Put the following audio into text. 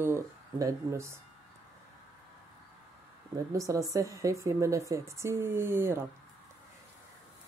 المعدنوس. المعدنوس راه صحي، فيه منافع كثيرة.